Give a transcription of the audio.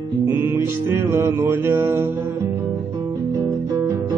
Com uma estrela no olhar.